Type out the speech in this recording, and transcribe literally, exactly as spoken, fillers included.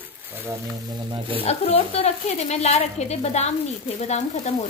पता नहीं मैंने मैं क्या अखरोट तो रखे थे, मैं ला रखे थे, बादाम नहीं थे, बादाम खत्म हो।